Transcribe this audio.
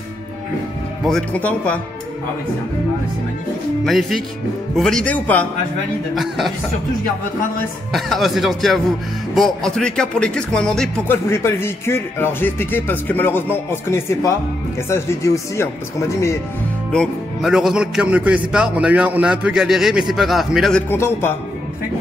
Bon, vous êtes content ou pas? Ah oui, c'est magnifique. Magnifique. Vous validez ou pas? Ah, je valide. Et puis surtout, je garde votre adresse. Ah bah, c'est gentil à vous. Bon, en tous les cas, pour les clés, ce qu'on m'a demandé pourquoi je bougeais pas le véhicule. Alors j'ai expliqué parce que malheureusement, on se connaissait pas. Et ça, je l'ai dit aussi, hein, parce qu'on m'a dit, mais donc malheureusement, le client ne le connaissait pas. On a un peu galéré, mais c'est pas grave. Mais là, vous êtes content ou pas? Très content.